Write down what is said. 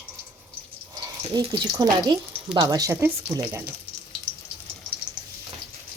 এই কিছুক্ষণ আগেই বাবার সাথে স্কুলে গেল।